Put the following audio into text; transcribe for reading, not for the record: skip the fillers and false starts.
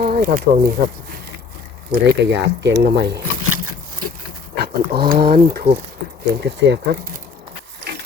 ยครับช่วงนี้ครับ ผู้ใดก็อยากแกงหน่อไม้ ครับอ่อนๆถูกแกงแซ่บๆครับ